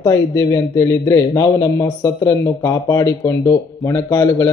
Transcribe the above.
ಇದ್ದೇವೆ ಅಂತ ಹೇಳಿದ್ರೆ ನಾವು ನಮ್ಮ ಸತ್ರನ್ನು ಕಾಪಾಡಿಕೊಂಡು ಮೊಣಕಾಲುಗಳನ್ನು.